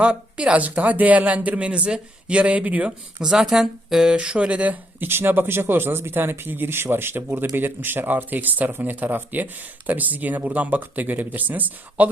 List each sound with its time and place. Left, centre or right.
0.0 s speech: right
3.2 s speech: centre
4.1 s speech: right
5.0 s speech: right